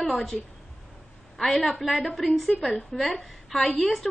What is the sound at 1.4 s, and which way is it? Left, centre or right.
A woman's voice, centre.